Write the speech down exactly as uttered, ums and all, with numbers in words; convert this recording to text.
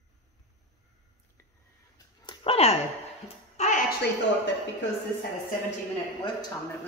Righto. I actually thought that because this had a seventy minute work time that it